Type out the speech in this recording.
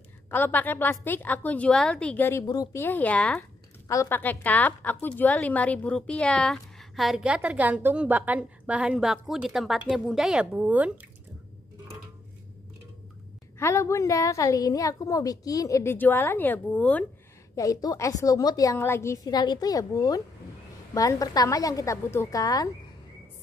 Kalau pakai plastik aku jual Rp3.000 ya. Kalau pakai cup aku jual Rp5.000. Harga tergantung bahan baku di tempatnya Bunda ya Bun. Halo Bunda, kali ini aku mau bikin ide jualan ya Bun, yaitu es lumut yang lagi viral itu ya Bun. Bahan pertama yang kita butuhkan